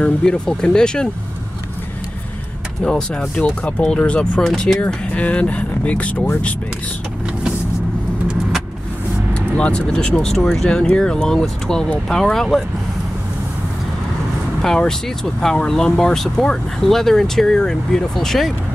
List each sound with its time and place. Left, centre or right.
0.0 s speech: centre
2.8 s speech: centre
9.3 s speech: centre
14.6 s speech: centre